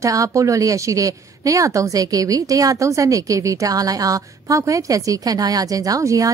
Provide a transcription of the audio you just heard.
ဓာတ်အားပို့လွှတ်လျက်ရှိတဲ့ 230 kV 132 kV ဓာတ်အားလိုင်းအား ဖောက်ခွဲဖျက်ဆီးခံထားရခြင်းကြောင့် ရေအား